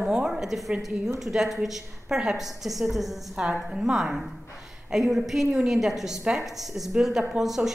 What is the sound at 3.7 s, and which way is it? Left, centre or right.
A woman's voice, centre.